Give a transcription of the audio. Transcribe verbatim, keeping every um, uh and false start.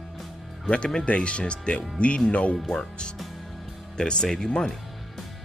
Recommendations that we know works, that'll save you money.